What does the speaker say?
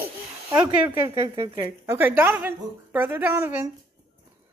Okay. Okay, Donovan. Brother Donovan.